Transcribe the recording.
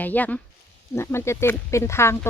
ยังนะมันจะเป็นทางต